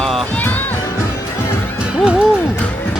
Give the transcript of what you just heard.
우후.